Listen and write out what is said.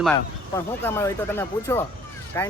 પણ શું કામ આવ્યો એ તો તમે પૂછો. કાંઈ.